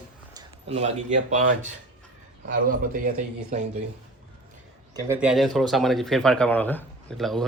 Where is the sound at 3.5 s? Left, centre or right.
Right.